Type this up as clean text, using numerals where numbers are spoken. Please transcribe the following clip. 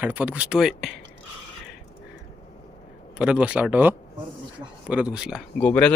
खडपात घुसतोय. परत बसला वाटतो हो? परत घुसला. गोबऱ्याचा.